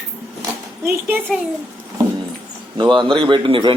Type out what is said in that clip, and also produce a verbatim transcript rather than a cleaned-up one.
ఉమ్. నువ్వు అందరికి పెట్టు నీ ఫ్రెండ్స్.